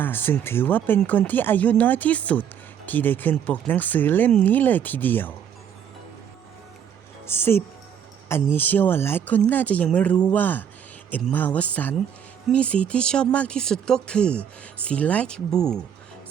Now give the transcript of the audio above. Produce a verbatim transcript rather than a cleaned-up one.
ซึ่งถือว่าเป็นคนที่อายุน้อยที่สุดที่ได้ขึ้นปกหนังสือเล่มนี้เลยทีเดียว สิบ อันนี้เชื่อว่าหลายคนน่าจะยังไม่รู้ว่า เอมมาวัตสันมีสีที่ชอบมากที่สุดก็คือสี light blue.